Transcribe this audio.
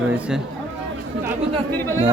রয়েছে।